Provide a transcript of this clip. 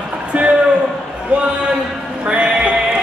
2, 1.